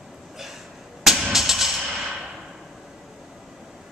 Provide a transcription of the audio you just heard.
(no speech)